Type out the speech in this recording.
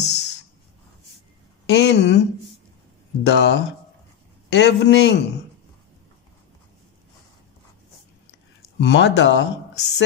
In the evening. Mother.